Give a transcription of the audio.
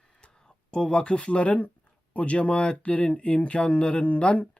O vakıfların, o cemaatlerin imkanlarından.